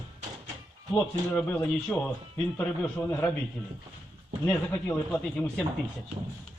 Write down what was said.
Хлопці не робили нічого, він перебив, що вони грабителі. Не захотіли платити йому 7 тисяч.